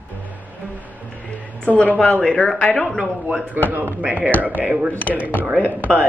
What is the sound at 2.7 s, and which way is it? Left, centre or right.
Speech, centre.